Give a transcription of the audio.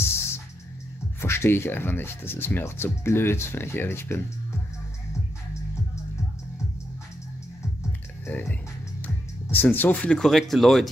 Verstehe ich einfach nicht. Das ist mir auch zu blöd, wenn ich ehrlich bin. Ey. Es sind so viele korrekte Leute.